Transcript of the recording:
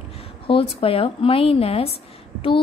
Whole square minus 2.